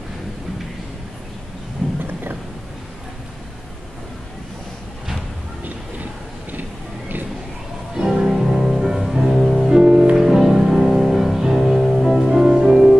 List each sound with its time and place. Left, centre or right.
1.8 s a sound: centre
7.9 s music: centre
9.7 s music: centre
10.1 s music: centre
12.3 s music: centre